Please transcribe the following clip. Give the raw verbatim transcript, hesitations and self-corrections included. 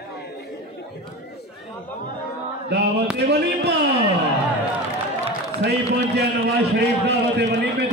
दावत वलीमा सही पहुंचे नवाज शरीफ दावत वलीमे।